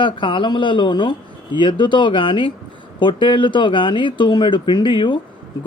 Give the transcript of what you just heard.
కాలములలోను ఎద్దుతో గాని పొట్టేళ్లుతో గాని తూమెడు పిండియు.